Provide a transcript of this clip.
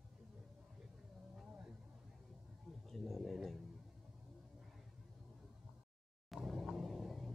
Kay Nanay Neng.